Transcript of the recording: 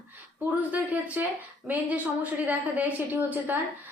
পুরুষদের ক্ষেত্রে মেন যে সমস্যাটি দেখা দেয় সেটি হচ্ছে তার